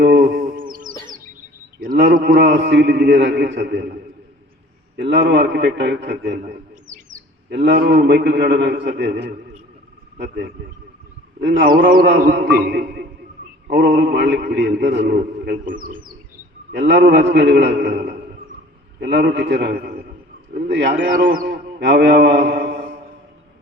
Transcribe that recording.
ಎಲ್ಲರೂ ಕೂಡ civil engineer ಆಗ್ಲಿಕ್ಕೆ ಸಾಧ್ಯ ಇಲ್ಲ, ಎಲ್ಲರೂ ಆರ್ಕಿಟೆಕ್ಟ್ ಆಗಕ್ಕೆ ಸಾಧ್ಯ ಇಲ್ಲ, ಎಲ್ಲರೂ ಮೈಕಲ್ ಜಾರ್ಡನ್ ಆಗಕ್ಕೆ ಸಾಧ್ಯ ಇದೆ? ಸಾಧ್ಯ ಇಲ್ಲ. ಅದರಿಂದ ಅವರವರ ವೃತ್ತಿ ಅವ್ರವ್ರಿಗೆ ಮಾಡ್ಲಿಕ್ಕೆ ಬಿಡಿ ಅಂತ ನಾನು ಕೇಳ್ಕೊಳ್ತೀನಿ. ಎಲ್ಲರೂ ರಾಜಕಾರಣಿಗಳಾಗ್ತಾರಲ್ಲ, ಎಲ್ಲರೂ ಟೀಚರ್ ಆಗ್ತಾರೆ. ಅದರಿಂದ ಯಾರ್ಯಾರು ಯಾವ್ಯಾವ.